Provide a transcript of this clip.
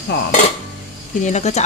หอม ทีนี้เราก็จะ